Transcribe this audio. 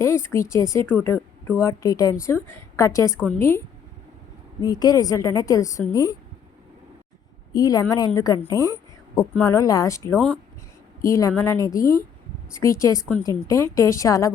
Squeeze చేసి 2 or 3 times cut చేసుకోండి, మీకే రిజల్ట్ అనేది తెలుస్తుంది. ఈ లెమన్ ఎందుకంటే ఉప్మాలో లాస్ట్లో ఈ లెమన్ అనేది స్క్వీజ్ చేసుకుని తింటే టేస్ట్ చాలా.